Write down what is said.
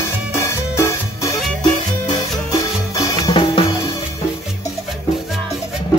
(no speech)